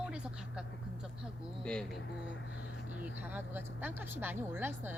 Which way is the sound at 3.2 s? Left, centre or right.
Centre.